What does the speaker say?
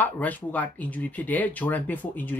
Rashford က injury ဖြစ်တယ်၊ Jordan Pickford injury။